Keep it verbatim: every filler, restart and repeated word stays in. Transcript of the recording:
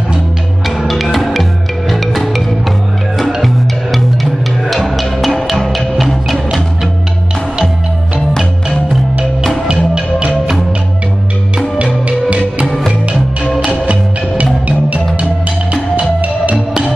(no speech)